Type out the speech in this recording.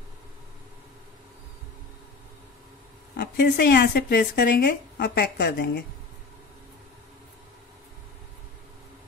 अब फिर से यहाँ से प्रेस करेंगे और पैक कर देंगे।